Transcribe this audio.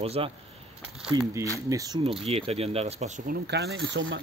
Quindi nessuno vieta di andare a spasso con un cane, insomma.